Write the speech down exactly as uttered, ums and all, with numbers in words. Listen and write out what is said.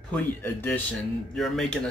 Complete Edition. They're making a